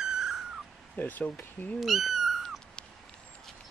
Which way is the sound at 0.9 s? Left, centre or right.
Left.